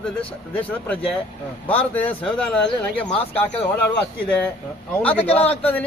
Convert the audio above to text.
ದೇಶದ ಪ್ರಜೆ. ಭಾರತದ ಸಂವಿಧಾನದಲ್ಲಿ ನನಗೆ ಮಾಸ್ಕ್ ಹಾಕದೆ ಓಡಾಡುವ ಹಕ್ಕಿದೆ. ಅದಕ್ಕೆಲ್ಲ ಆಗ್ತದೆ.